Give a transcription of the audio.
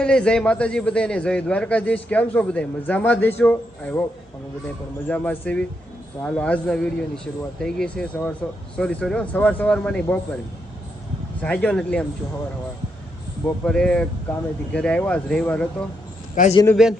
જય માતાજી બધાને, જય દ્વારકાધીશ. કેમ છો બધા? મજામાં દેશો? I hope અમે બધા પણ મજામાં જ છીએ. તો હાલો, આજના વિડીયોની શરૂઆત થઈ ગઈ છે. સવાર, સોરી સોરી, સવાર સવારમાં નહીં, બપોરે. જાગ્યો ને એટલે એમ છું સવાર સવાર. બપોરે કામેથી ઘરે આવ્યો. આજ રવિવાર હતો. કાજીનું બેન.